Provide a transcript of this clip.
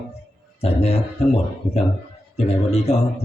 ใส่แมสทั้งหมดนะครับยังไงวันนี้ก็